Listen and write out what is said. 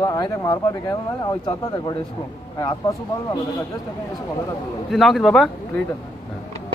हांवें ताका मारपा बी केन्ना नाल्यार हांव विचारता तेका कडेन एशें करून, हांवें हात पासून बाल मारलो ताका, जस्ट ताका एशें कॉलराक. तुजें नांव कितें बाबा? क्लेटन.